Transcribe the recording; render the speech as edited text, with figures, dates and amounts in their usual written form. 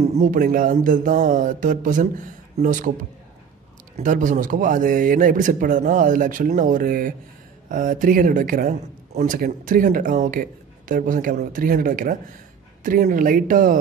Move பண்ணிங்களா, அந்த தான் third person no scope. Third person no scope அது என்ன எப்படி செட் பண்ணுறதுனா, அதில் ஆக்சுவலி நான் ஒரு 300 வைக்கிறேன். 1 second, 300, okay, third person camera 300 வைக்கிறேன். 300 லைட்டாக.